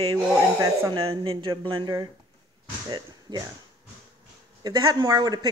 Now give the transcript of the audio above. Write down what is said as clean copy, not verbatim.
They will invest on a Ninja blender. But yeah, if they had more, I would have picked.